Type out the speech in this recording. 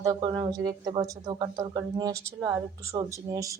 করে নেব। দেখতে পাচ্ছ ধোকার তরকারি নিয়ে এসেছিলো আর একটু সবজি নিয়ে এসেছিলো।